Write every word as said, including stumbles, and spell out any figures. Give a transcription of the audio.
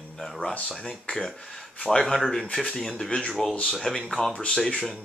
Uh, Russ, I think uh, five hundred fifty individuals having conversations.